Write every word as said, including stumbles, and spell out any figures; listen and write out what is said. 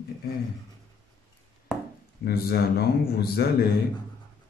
Nous allons, vous allez.